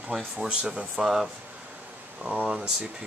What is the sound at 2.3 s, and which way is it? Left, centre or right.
Speech, right.